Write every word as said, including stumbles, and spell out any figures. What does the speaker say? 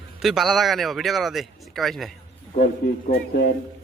তুই বালা জায়গা নেব, ভিডিও করা দে, শিক্ষা পাইস না। গোল কিক করছেন।